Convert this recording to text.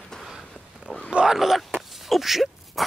Oh God, look at, oh shit.